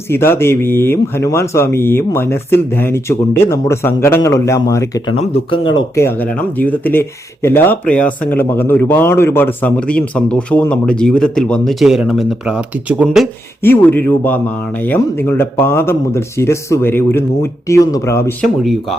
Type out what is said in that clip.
സീതാദേവിയെയും ഹനുമാൻ സ്വാമിയെയും മനസ്സിൽ ധ്യാനിച്ചുകൊണ്ട് നമ്മുടെ സങ്കടങ്ങളെല്ലാം മാറിക്കിട്ടണം, ദുഃഖങ്ങളൊക്കെ അകലണം, ജീവിതത്തിലെ എല്ലാ പ്രയാസങ്ങളും അകന്ന് ഒരുപാട് ഒരുപാട് സമൃദ്ധിയും സന്തോഷവും നമ്മുടെ ജീവിതത്തിൽ വന്നു ചേരണമെന്ന് പ്രാർത്ഥിച്ചുകൊണ്ട് ഈ 1 രൂപ നാണയം നിങ്ങളുടെ പാദം മുതൽ ശിരസ് വരെ ഒരു 101 പ്രാവശ്യം ഒഴിയുക.